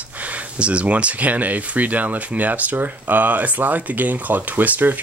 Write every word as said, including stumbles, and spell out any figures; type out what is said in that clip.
This is once again a free download from the App Store. Uh, it's a lot like the game called Twister. If